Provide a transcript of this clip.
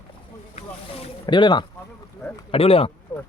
അടിപൊളിയാണോ? അടിപൊളിയാണോ?